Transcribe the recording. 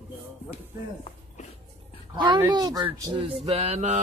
Look at this. Carnage versus Venom.